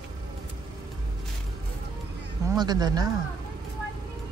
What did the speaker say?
Maganda na.